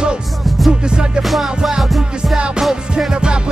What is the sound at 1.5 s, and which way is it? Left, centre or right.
Music, centre.